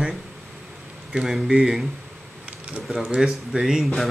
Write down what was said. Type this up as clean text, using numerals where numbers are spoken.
Que me envíen a través de Instagram.